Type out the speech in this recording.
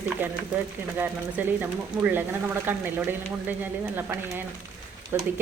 ശ്രദ്ധിക്കാനെടുത്ത് വെക്കുകയാണ്. കാരണം എന്ന് വെച്ചാൽ ഇതിനെ മുള്ളെങ്ങനെ നമ്മുടെ കണ്ണിലെവിടെയെങ്കിലും കൊണ്ടു കഴിഞ്ഞാൽ നല്ല പണിയാണ്. ശ്രദ്ധിക്കാൻ.